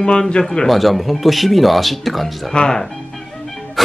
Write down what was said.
万弱ぐらい。まあじゃあもう本当日々の足って感じだね。はい。